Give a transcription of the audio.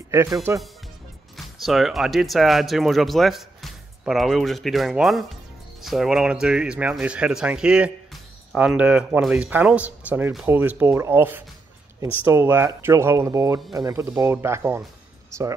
Air filter. So I did say I had two more jobs left, but I will just be doing one. So what I want to do is mount this header tank here under one of these panels. So I need to pull this board off, install that, drill a hole in the board, and then put the board back on. So